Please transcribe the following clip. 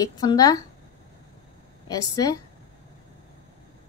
एक फंदा ऐसे।